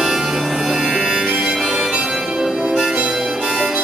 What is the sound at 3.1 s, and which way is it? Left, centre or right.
Harmonica, centre.